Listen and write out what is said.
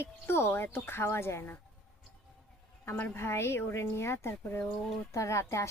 তো এত খাওয়া যায় না। আমার ভাই ওরে নিয়ে তারপরে ও তার রাতে।